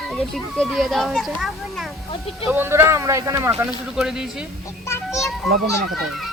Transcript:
এই যে পিকুকে দিয়ে দেওয়া হয়েছে। তো বন্ধুরা, আমরা এখানে মাখানো শুরু করে দিয়েছি। লবণ মাখাতে হবে।